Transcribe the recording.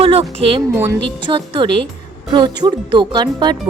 উপলক্ষে মন্দির চত্বরে প্রচুর দোকানপাট।